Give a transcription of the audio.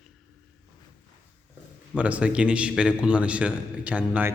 Burası geniş ve de kullanışı kendine ait.